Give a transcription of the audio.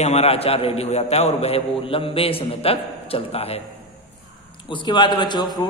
हमारा अचार रेडी हो जाता है और वह वो लंबे समय तक चलता है। उसके बाद बच्चों, फ्रूट।